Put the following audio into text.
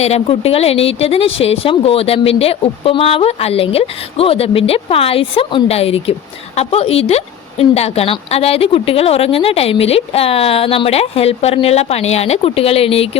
നേരം കുട്ടികൾ എണീറ്റതിന് ശേഷം ഗോതമ്പിന്റെ ഉപ്പുമാവ് അല്ലെങ്കിൽ ഗോതമ്പിന്റെ പായസം ഉണ്ടായിരിക്കും. അപ്പോൾ ഇത് ഉണ്ടാക്കണം. അതായത് കുട്ടികൾ ഉറങ്ങുന്ന ടൈമിൽ നമ്മുടെ ഹെൽപ്പറിനുള്ള പണിയാണ്. കുട്ടികൾ എണീക്കും.